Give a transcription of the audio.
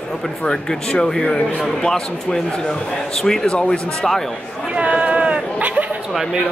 Hoping for a good show here, and you know, the Blossom Twins, you know, sweet is always in style. Yeah. That's what I made.